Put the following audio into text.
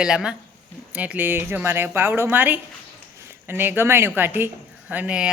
પેલામાં એટલે જો મારે પાવડો મારી અને ગમાણ્યું કાઢી અને.